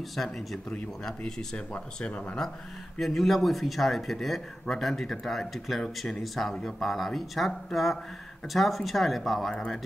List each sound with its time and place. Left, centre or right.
0.1 s speech: centre
0.7 s speech: centre
3.0 s speech: centre
9.5 s speech: centre